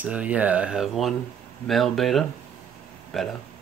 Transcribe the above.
So yeah, I have one male betta.